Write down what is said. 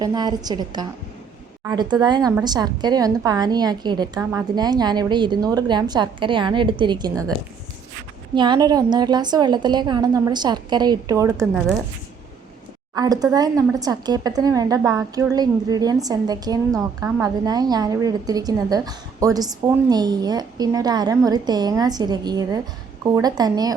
ഒന്ന് അരച്ചെടുക്കാം. അടുത്തതായി നമ്മുടെ ശർക്കര ഒന്ന് പാനിയാക്കി എടുക്കാം. അതിനായി ഞാനിവിടെ 200 ഗ്രാം ശർക്കരയാണ് എടുത്തിരിക്കുന്നത്. ഞാനൊരു 1.5 ഗ്ലാസ് വെള്ളത്തിലേക്കാണ് നമ്മുടെ ശർക്കര ഇട്ട് കൊടുക്കുന്നത്. അടുത്തതായി നമ്മുടെ ചക്കയപ്പത്തിന് വേണ്ട ബാക്കിയുള്ള ഇൻഗ്രീഡിയൻസ് എന്തൊക്കെയെന്ന് നോക്കാം. അതിനായി ഞാനിവിടെ എടുത്തിരിക്കുന്നത് 1 സ്പൂൺ നെയ്യ്, പിന്നെ ഒരു അരമുറി തേങ്ങ ചിരകിയത്, കൂടെ തന്നെ.